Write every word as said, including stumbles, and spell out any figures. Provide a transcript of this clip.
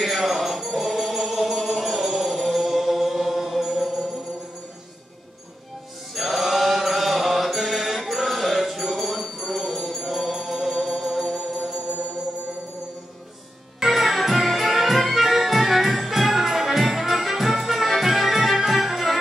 A fost seara de Crăciun frumos.